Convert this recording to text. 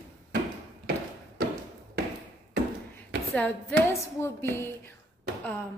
So this will be